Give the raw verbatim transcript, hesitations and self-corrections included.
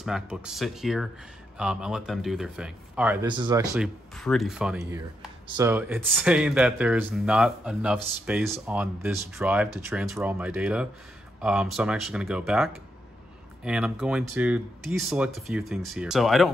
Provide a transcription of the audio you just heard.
MacBook sit here um, and let them do their thing. All right, this is actually pretty funny here. So it's saying that there is not enough space on this drive to transfer all my data. Um, so I'm actually gonna go back and I'm going to deselect a few things here. So I don't